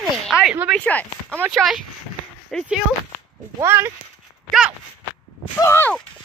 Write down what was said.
All right, let me try. I'm gonna try. 3, 2, 1, go! Oh!